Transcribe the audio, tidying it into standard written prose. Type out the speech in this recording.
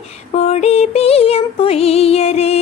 ఒడి బియ్యం పొయ్యరే.